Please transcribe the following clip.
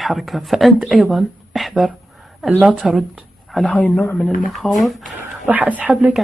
حركة. فأنت أيضا احذر أن لا ترد على هاي النوع من المخاوف. راح أسحب لك.